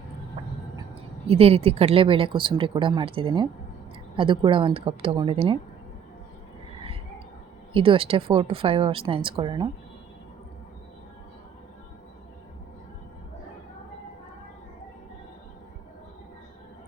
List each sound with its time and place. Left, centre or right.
1.3 s speech: right
7.7 s speech: right